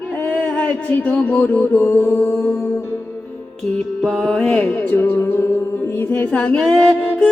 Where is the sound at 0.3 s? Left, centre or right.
Left.